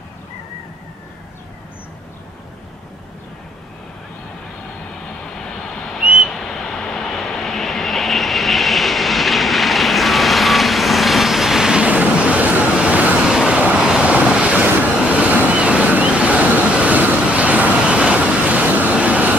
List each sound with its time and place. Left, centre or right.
6.2 s vehicle: centre; by 13.3 s right
13.3 s vehicle: centre
14.2 s waves: centre